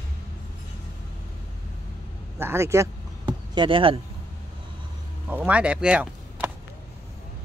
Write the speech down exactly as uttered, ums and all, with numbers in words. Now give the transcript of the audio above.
Đã thiệt chứ. Xe địa hình. Ồ, cái máy đẹp ghê không?